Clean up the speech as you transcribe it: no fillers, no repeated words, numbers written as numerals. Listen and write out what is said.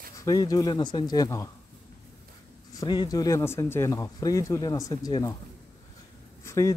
Free Julian Assange now. Free Julian Assange now. Free Julian Assange now. Free.